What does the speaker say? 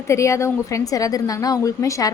தெரியாத உங்கள் ஃப்ரெண்ட்ஸ் யாராவது இருந்தாங்கன்னா அவங்களுக்குமே ஷேர்.